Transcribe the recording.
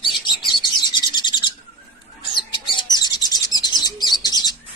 (no speech)